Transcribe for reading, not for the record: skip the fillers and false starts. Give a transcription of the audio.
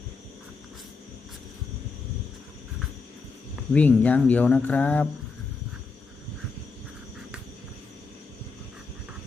วิ่งอย่างเดียวนะครับ